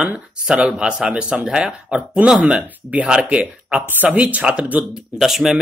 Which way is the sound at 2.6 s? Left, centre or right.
Right.